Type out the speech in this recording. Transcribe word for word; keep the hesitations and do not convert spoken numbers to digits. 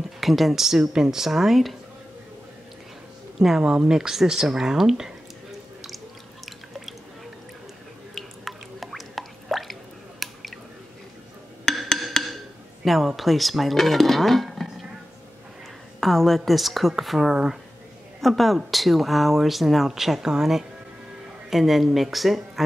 Condensed soup inside. Now I'll mix this around. Now I'll place my lid on. I'll let this cook for about two hours and I'll check on it and then mix it. I